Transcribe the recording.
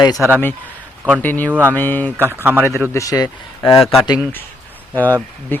এছাড়া আমি কন্টিনিউ আমি খামারিদের উদ্দেশ্যে কাটিং।